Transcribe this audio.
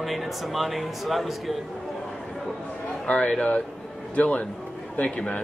Donated some money, so that was good. All right, Dylan, thank you, man.